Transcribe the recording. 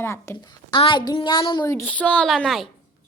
Rabbim. Ay, dünyanın uydusu olan ay.